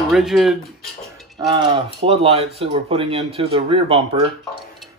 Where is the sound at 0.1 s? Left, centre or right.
Centre.